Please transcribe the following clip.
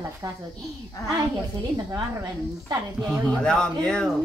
La casa. Ay, el cilindro se va a reventar, decía yo. Le daba miedo.